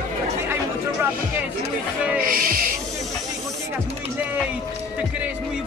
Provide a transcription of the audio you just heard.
Aquí hay mucho rap que es muy fake. Siempre sigo, llegas muy late. Te crees muy